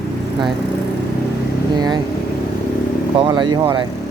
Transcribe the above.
ไหน นี่ไง ของอะไรยี่ห้ออะไร